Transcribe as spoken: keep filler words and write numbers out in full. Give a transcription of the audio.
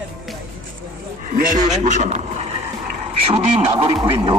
বিশেষ ঘোষণা, সুধী নাগরিকবৃন্দ।